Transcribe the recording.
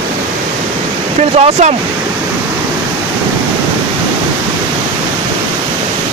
Feels awesome.